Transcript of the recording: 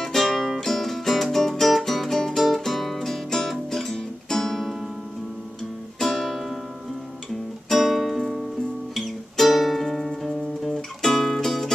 (no speech)